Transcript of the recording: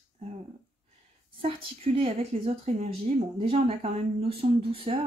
s'articuler avec les autres énergies. Bon, déjà, on a quand même une notion de douceur.